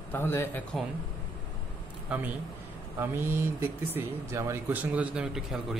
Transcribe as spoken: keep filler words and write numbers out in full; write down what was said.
তাহলে এখন আমি আমি দেখতেছি যে আমার ইকুয়েশনগুলো যদি আমি একটু খেয়াল করি।